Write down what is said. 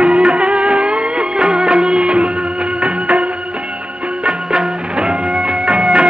Kali.